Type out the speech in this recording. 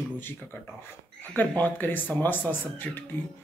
Zoology का cut off. अगर बात करें समाजशास्त्र सब्जेक्ट की,